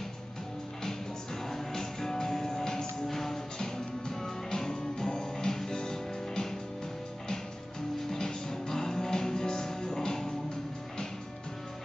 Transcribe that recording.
Las ganas que quedan se marchan con vos. Se apaga el deseo.